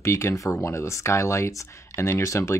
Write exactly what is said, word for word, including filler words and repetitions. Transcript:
Beacon for one of the skylights, and then you're simply